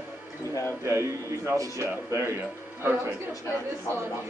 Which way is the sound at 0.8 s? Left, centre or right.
Right.